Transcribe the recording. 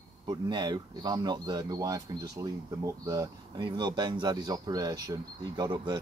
But now, if I'm not there, my wife can just lead them up there. And even though Ben's had his operation, he got up there.